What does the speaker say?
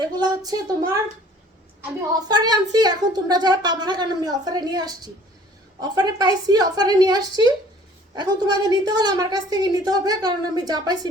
এগুলো হচ্ছে তোমার আমি অফারে আনছি, এখন তোমরা যারা পাবে না, কারণ আমি অফারে নিয়ে আসছি, অফারে পাইছি, অফারে নিয়ে আসছি। এখন তোমাদের নিতে হলে আমার কাছ থেকে নিতে হবে, কারণ আমি যা পাইছি।